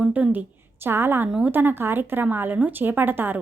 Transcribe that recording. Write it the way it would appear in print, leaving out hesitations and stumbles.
ఉంటుంది. చాలా నూతన కార్యక్రమాలను చేపడతారు.